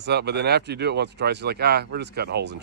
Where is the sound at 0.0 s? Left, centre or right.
Right.